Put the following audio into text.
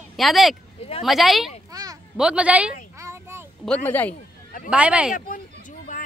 यहाँ देख, मजा आई? बहुत मजा आई, बहुत मजा आई. Bye bye.